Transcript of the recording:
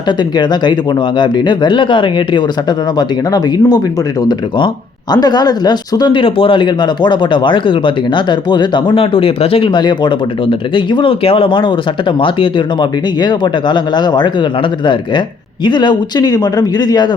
சட்டத்தின் கீழே தான் கைது பண்ணுவாங்க அப்படின்னு வெள்ளைக்காரன் ஏற்றிய ஒரு சட்டத்தை தான் பார்த்தீங்கன்னா நம்ம இன்னமும் பின்பற்றிட்டு வந்துட்டு இருக்கோம். அந்த காலத்தில் சுதந்திர போராளிகள் மேலே போடப்பட்ட வழக்குகள் பார்த்தீங்கன்னா தற்போது தமிழ்நாட்டுடைய பிரஜைகள் மேலேயே போடப்பட்டுட்டு வந்துட்டு இருக்கு. இவ்வளவு கேவலமான ஒரு சட்டத்தை மாற்றியே தீரணும் அப்படின்னு ஏகப்பட்ட காலங்களாக வழக்குகள் நடந்துட்டு தான் இருக்கு. இதுல உச்சநீதிமன்றம் இறுதியாக